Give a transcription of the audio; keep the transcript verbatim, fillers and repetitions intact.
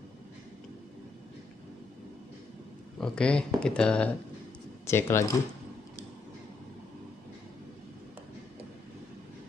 Oke, kita cek lagi.